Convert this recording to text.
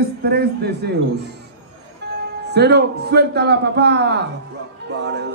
Tres deseos. 0, suéltala, papá.